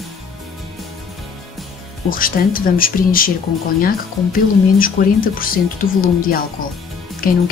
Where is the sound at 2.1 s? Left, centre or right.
Centre.